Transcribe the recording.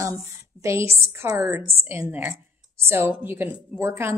base cards in there. So you can work on